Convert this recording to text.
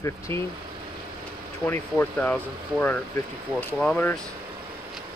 15, 24,454 kilometers.